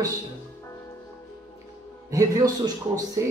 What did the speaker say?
Poxa, rever os seus conceitos.